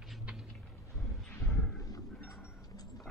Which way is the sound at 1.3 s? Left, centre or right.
Left.